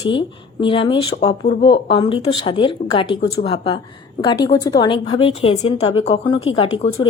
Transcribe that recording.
নিরামিষ অপূর্ব অমৃত স্বাদের গাটি কচু ভাপা। গাটি কচু তো অনেকভাবেই খেয়েছেন, তবে কখনো কি গাটি কচুর